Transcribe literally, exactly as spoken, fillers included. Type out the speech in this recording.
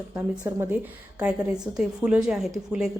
शकता मिक्सरमध्ये काय करायचं, ते फुलं जे आहे ते फुलं.